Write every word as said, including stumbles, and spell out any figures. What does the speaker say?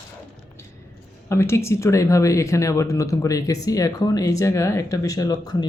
আমি ঠিক চিত্রটা এইভাবে এখানে আবার নতুন করে এঁকেছি। এখন এই জায়গায় একটা বিষয় লক্ষণীয়।